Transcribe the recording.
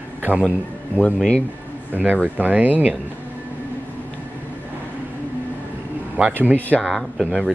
Coming with me and everything and watching me shop and everything.